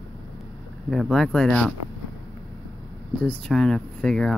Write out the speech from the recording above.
I got a black light out. Just trying to figure out.